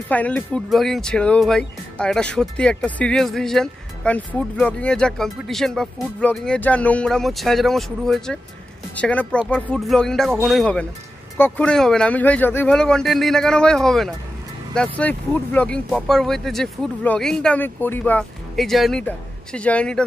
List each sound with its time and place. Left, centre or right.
0.1 s speech: centre